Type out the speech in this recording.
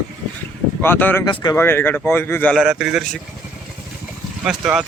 वातावरण कसं काय बघा इकडे, पाऊस बिऊस झाला रात्री जरशी, मस्त.